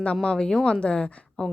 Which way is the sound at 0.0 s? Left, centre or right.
Centre.